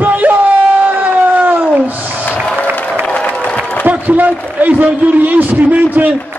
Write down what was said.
Pak gelijk even jullie instrumenten.